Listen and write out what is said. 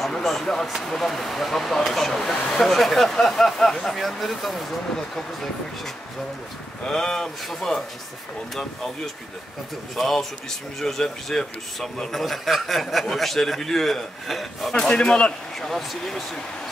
Ahmet abi de artist babamdır. Lakabı da Aslan. Benim yeğenleri tanırız. Onu da kapız ekmek için Zonguldak. Ha Mustafa. Ondan alıyoruz pide. Sağ olsun ismimizi özel pide yapıyor susamlarla. O işleri biliyor yani. Abi, Selim Alan. Nasılsın, iyi misin?